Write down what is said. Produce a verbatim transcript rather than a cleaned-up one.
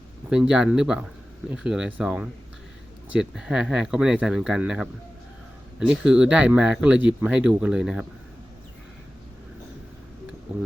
เป็นยันหรือเปล่า นี่คืออะไรสอง เจ็ดห้าห้าก็ไม่แน่ใจเหมือนกันนะครับ อันนี้คือได้มาก็เลยหยิบมาให้ดูกันเลยนะครับ องค์